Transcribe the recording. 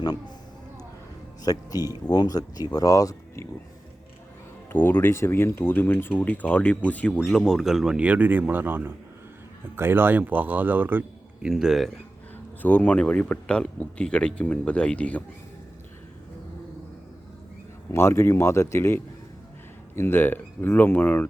சக்தி ஓம் சக்தி பராசக்தி ஓம். தோடுடை செவியன் தூதுமென் சூடி காடி பூசி உள்ளம் கல்வன் ஏடுடை மலரான. கைலாயம் போகாதவர்கள் இந்த சோர்மானை வழிபட்டால் முக்தி கிடைக்கும் என்பது ஐதீகம். மார்கழி மாதத்திலே இந்த வில்வ.